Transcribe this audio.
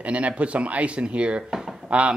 And then I put some ice in here.